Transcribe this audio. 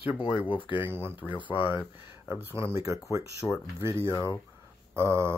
It's your boy Wolfgang 1305. I just want to make a quick short video.